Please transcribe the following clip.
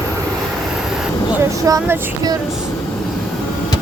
İşte şu anda çıkıyoruz.